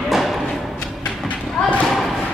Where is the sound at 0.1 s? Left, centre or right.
Centre.